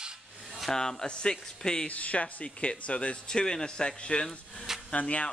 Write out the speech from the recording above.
A 6-piece chassis kit, so there's two inner sections and the